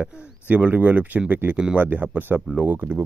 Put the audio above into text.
सिबल वाले ऑप्शन पे क्लिक करने के बाद यहाँ पर से आप लोगों के।